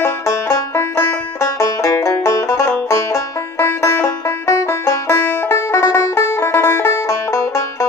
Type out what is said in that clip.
(no speech)